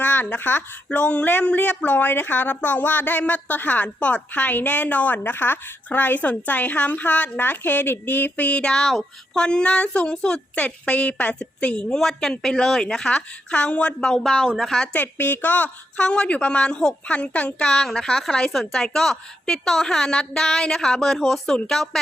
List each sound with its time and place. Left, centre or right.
0.0 s a woman's voice: left; by 14.8 s centre
14.9 s a woman's voice: left; by 21.8 s centre